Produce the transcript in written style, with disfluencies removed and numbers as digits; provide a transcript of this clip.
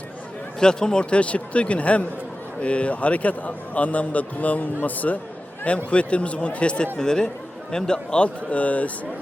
Platform ortaya çıktığı gün hem harekat anlamında kullanılması, hem kuvvetlerimizin bunu test etmeleri, hem de alt